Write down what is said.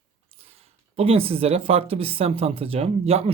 Bugün sizlere farklı bir sistem tanıtacağım. Yapmış